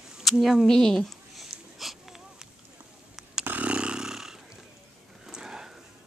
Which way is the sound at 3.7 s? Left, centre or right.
Centre.